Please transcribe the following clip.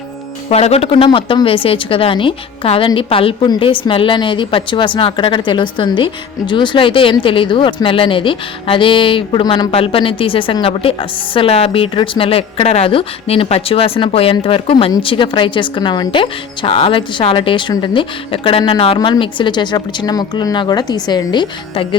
వడగొట్టకుండా మొత్తం వేసేయచ్చు కదా అని కాదండి, పల్ప్ ఉంటే స్మెల్ అనేది పచ్చి వాసన అక్కడక్కడ తెలుస్తుంది. జ్యూస్లో అయితే ఏం తెలీదు స్మెల్ అనేది. అదే ఇప్పుడు మనం పల్ప్ అనేది తీసేసాం కాబట్టి అస్సలు బీట్రూట్ స్మెల్ ఎక్కడ రాదు. నేను పచ్చి వాసన పోయేంత వరకు మంచిగా ఫ్రై చేసుకున్నామంటే చాలా అయితే చాలా టేస్ట్ ఉంటుంది. ఎక్కడన్నా నార్మల్ మిక్సీలో చేసేటప్పుడు చిన్న ముక్కలు ఉన్నా కూడా తీసేయండి. తగ్గి.